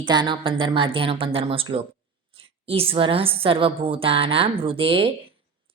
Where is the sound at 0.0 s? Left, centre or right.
Centre.